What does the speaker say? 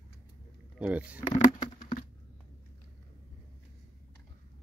Evet.